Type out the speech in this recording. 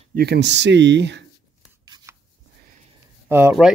You can see right